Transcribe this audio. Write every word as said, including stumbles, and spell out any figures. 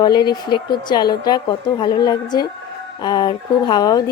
জলে রিফ্লেক্ট হচ্ছে আলোটা, কত ভালো লাগছে। আর খুব হাওয়াও।